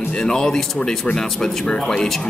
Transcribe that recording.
And all these tour dates were announced by the Jamiroquai HQ.